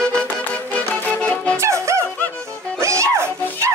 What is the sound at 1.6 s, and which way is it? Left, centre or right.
Music, right.